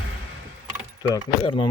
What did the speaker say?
Так, наверное.